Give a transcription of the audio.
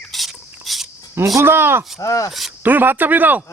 মুকুলদা, তুমি ভাত চাপিয়ে দাও।